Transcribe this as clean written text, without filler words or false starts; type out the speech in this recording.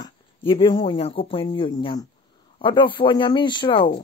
yɛbɛhu Onyankopɔn anuonyam. Ɔdɔfoɔ, Nyame nhyira wo.